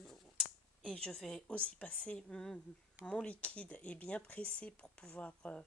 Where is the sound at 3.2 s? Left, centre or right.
Left.